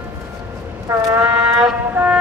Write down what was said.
(no speech)